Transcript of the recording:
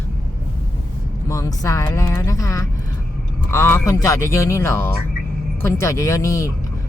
มองซ้ายแล้วนะคะ อ๋อ คนจอดเยอะๆนี่เหรอ คนจอดเยอะๆนี่